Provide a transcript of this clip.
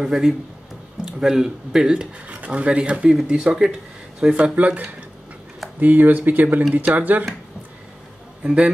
Very well built. I'm very happy with the socket. So if I plug the USB cable in the charger and then